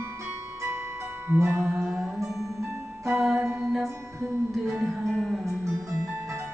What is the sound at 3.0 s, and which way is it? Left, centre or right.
Music, right.